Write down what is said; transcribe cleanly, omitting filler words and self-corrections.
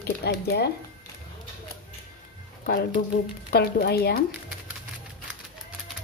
Sedikit aja kaldu ayam.